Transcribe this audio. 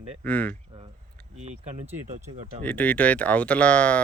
ఇక్కడ నుంచి ఇటు వచ్చి కొట్టాము. ఇటు అయితే అవతల.